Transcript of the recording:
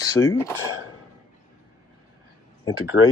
Suit. Integration.